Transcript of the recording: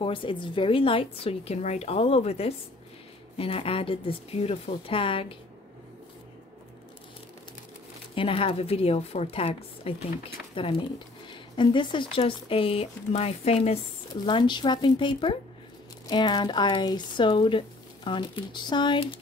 Course, it's very light, so you can write all over this. And I added this beautiful tag. And I have a video for tags, I think, that I made. And this is just my famous lunch wrapping paper. And I sewed on each side.